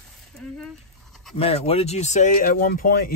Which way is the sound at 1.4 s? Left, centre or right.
Centre.